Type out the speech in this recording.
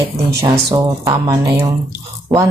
Din siya. So, tama na yung 1.